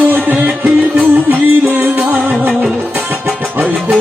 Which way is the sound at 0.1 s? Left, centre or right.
Right.